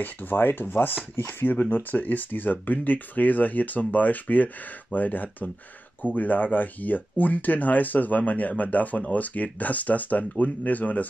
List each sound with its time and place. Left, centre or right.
0.0 s speech: left